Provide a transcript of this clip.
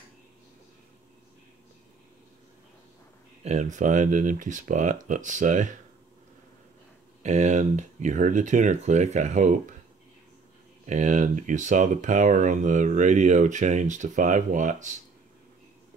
And find an empty spot, let's say. And you heard the tuner click, I hope. And you saw the power on the radio change to 5 watts.